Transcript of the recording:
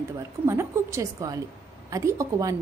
వరకు మనం కుక్ చేసుకోవాలి. అది ఒక 1.